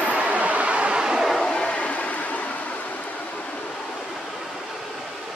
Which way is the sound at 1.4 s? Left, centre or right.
Centre.